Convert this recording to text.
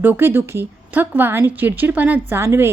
डोकेदुखी, थकवा आणि चिडचिडपणा जाणवेल.